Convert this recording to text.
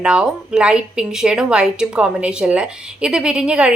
ഉണ്ടാവും. Light pink ഷെയ്ഡും വൈറ്റും കോമ്പിനേഷനിൽ ഇത് വിരിഞ്ഞ്.